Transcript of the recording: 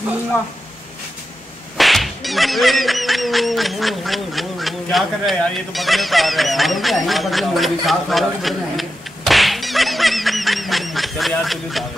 क्या कर रहा है यार, ये तो बदले उतार रहा है यार। सारों के आएंगे बदले मौलवी साहब, सारों के बदले आएंगे। चल यार तू भी उतार।